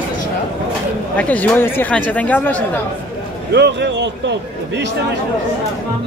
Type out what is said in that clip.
Aka, живой вес ga qanchadan gaplashildi? Yo'q, 6 6 5 ta 5.